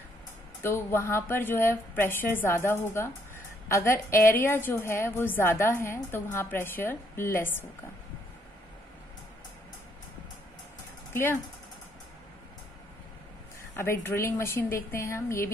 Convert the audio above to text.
तो वहां पर जो है प्रेशर ज्यादा होगा। अगर एरिया जो है वो ज्यादा है तो वहां प्रेशर लेस होगा। क्लियर? अब एक ड्रिलिंग मशीन देखते हैं हम, ये भी।